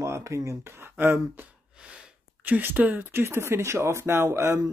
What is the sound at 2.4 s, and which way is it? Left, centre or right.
Speech, right.